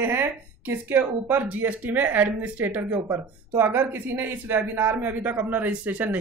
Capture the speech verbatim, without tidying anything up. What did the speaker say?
हैं किसके ऊपर, G S T में एडमिनिस्ट्रेटर के ऊपर। तो अगर किसी ने इस वेबिनार में अभी तक अपना रजिस्ट्रेशन नहीं